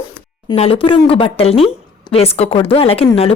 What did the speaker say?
నలుపు రంగు బట్టల్ని వేసుకోకూడదు. అలాగే నలుపు